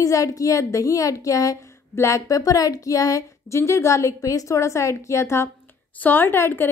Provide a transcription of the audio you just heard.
Add किया है, दही ऐड किया है, black pepper add किया है, ginger garlic paste थोड़ा सा ऐड किया था, सॉल्ट ऐड करें।